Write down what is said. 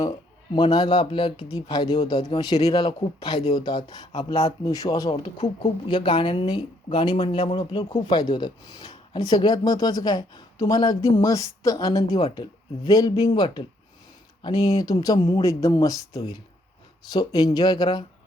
मनाला आपल्या किती फायदे होतात किंवा शरीराला खूप फायदे होतात, आपला आत्मविश्वास वाढतो खूप खूप. या गाण्यांनी, गाणी म्हणल्यामुळे आपल्याला खूप फायदे होतात. आणि सगळ्यात महत्त्वाचं काय, तुम्हाला अगदी मस्त आनंदी वाटेल, वेलबिंग वाटेल आणि तुमचा मूड एकदम मस्त होईल. सो एन्जॉय करा.